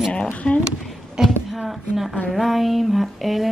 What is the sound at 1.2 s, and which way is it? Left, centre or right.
Speech, centre.